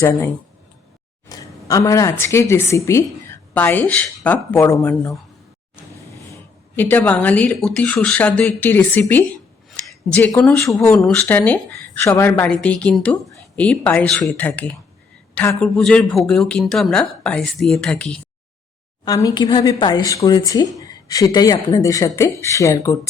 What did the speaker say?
জানাই। আমার আজকের রেসিপি পায়েস বা পরমান্ন। এটা বাঙালির অতি সুস্বাদু একটি রেসিপি। যে কোনো শুভ অনুষ্ঠানে সবার বাড়িতেই কিন্তু এই পায়েস হয়ে থাকে। ঠাকুর পুজোর ভোগেও কিন্তু আমরা পায়েস দিয়ে থাকি। আমি কিভাবে পায়েস করেছি সেটাই আপনাদের সাথে শেয়ার করছি।